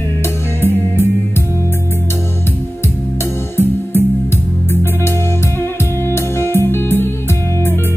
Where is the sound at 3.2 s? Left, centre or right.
Left.